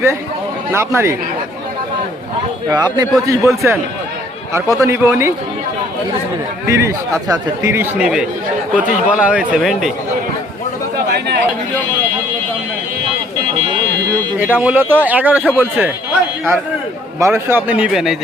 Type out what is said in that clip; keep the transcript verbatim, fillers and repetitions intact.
না আপনারই? আপনি পঁচিশ বলছেন, আর কত নিবে উনি? তিরিশ। আচ্ছা আচ্ছা, তিরিশ নিবে, পঁচিশ বলা হয়েছে ভেন্ডি। এটা মূলত এগারোশো বলছে, আর বারোশো আপনি নিবেন। এই যে।